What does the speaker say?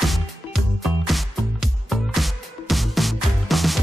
(no speech)